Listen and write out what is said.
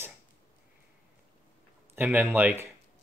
And then like